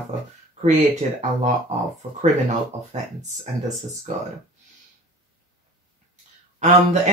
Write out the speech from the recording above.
Created a lot of criminal offense, and this is good. The